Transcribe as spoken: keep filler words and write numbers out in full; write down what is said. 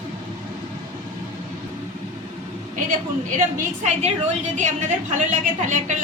এই দেখুন, এরকম বিগ সাইজের রোল যদি আপনাদের ভালো লাগে তাহলে একটা।